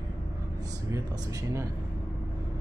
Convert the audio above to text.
Свет, освещение.